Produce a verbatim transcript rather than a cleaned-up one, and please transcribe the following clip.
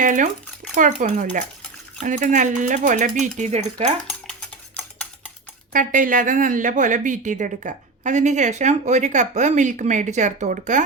ആയാലും കുഴപ്പമൊന്നുമില്ല. എന്നിട്ട് നല്ല പോലെ ബീറ്റ് ചെയ്തെടുക്കുക. കട്ടയില്ലാതെ നല്ല പോലെ ബീറ്റ് ചെയ്തെടുക്കുക. അതിനുശേഷം ഒരു cup milk made ചേർത്ത് കൊടുക്കുക.